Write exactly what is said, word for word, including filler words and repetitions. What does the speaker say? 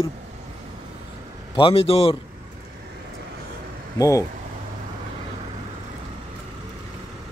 Помидор. Могу.